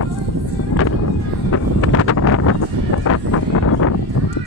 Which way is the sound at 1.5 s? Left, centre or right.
Left.